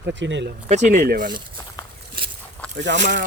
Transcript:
પછી નહીં લેવાનું. પછી નહીં લેવાનું. પછી આમાં.